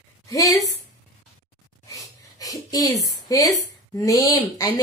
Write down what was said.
His is his name.